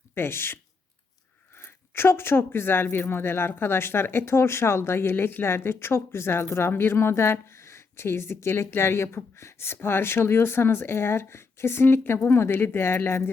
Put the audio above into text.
5. Çok çok güzel bir model arkadaşlar. Etol şalda, yeleklerde çok güzel duran bir model. Çeyizlik yelekler yapıp sipariş alıyorsanız eğer kesinlikle bu modeli değerlendirin.